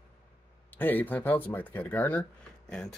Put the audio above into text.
Hey, Plant Pals, it's Mike the Cat Gardener, and